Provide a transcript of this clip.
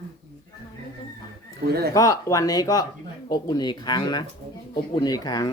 คุยได้เลยครับ ก็วันนี้ก็อบอุ่นอีกครั้งนะ อบอุ่นอีกครั้ง